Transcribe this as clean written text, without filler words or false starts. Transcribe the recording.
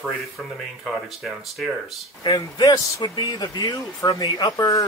Separated from the main cottage downstairs. And this would be the view from the upper